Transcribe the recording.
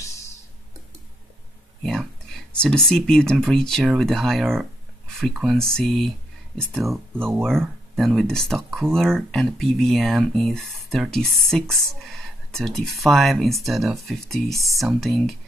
Yeah, so the CPU temperature with the higher frequency is still lower than with the stock cooler, and the PWM is 36, 35 instead of 50 something.